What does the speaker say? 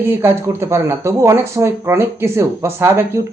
গিয়ে কাজ করতে পারে না, তবু অনেক সময় ক্রনিক কেসেও বা সাব অ্যাকিউট।